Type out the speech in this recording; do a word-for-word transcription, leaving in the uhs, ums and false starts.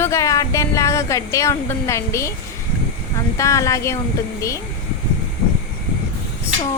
Garden లాగా గడ్డే ఉంటుందండి, అంతా అలాగే ఉంటుంది. సో.